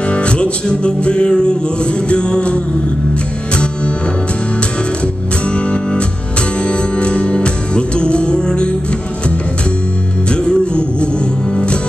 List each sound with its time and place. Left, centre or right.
0.1 s music: left
5.5 s music: left
10.3 s music: left